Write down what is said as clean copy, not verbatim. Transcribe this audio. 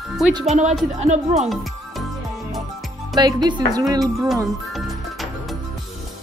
Which bano bakita ano bronze? Like this is real bronze.